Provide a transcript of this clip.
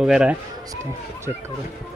वगैरह है, चेक करो।